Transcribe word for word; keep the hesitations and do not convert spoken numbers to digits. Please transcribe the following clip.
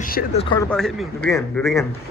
Shit, this car's about to hit me. Do it again, do it again.